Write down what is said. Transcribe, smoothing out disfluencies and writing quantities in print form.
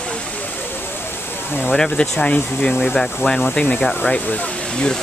Man, whatever the Chinese were doing way back when, one thing they got right was beautiful.